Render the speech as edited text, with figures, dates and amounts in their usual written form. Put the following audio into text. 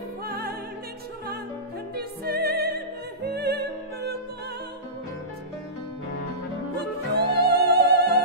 Fallen den Schranken die Seele Himmel baut. Und